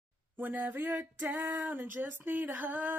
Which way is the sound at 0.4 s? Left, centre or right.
Right.